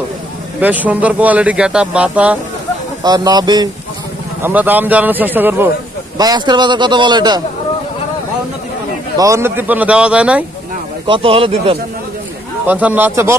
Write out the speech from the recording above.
বেশ সুন্দর quality, get up, মাথা আর নাভি। আমরা দাম জানানোর চেষ্টা করবো। ভাই আজকের বাজার কত বলে এটা? 52-53 দেওয়া যায় নাই? কত হলে দিতেন? 55। আচ্ছা, বড়।